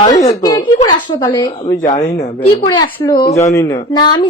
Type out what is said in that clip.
জানি না তো। কি করে আসলো তাহলে? আমি জানি না। কি করে আসলো? জানি না। না, আমি।